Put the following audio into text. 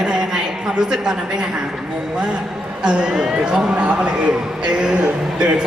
ยังไงยังไงความรู้สึกตอนนั้นเป็นไงคะ ผมงงมาก เออ ไปเข้าห้องน้ำอะไรเอ่ย เออ เดิน